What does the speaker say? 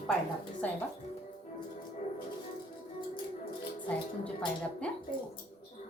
पाय दाबते साहेबा. साहेब, तुमचे पाय दाबते.